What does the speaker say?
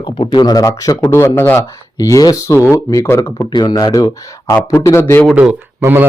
పుట్టి ఉన్నాడు. రక్షకుడు అనగా యేసు మీ కొరకు పుట్టి ఉన్నాడు. ఆ పుట్టిన దేవుడు మిమ్మల్ని.